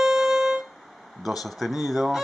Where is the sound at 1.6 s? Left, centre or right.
Centre.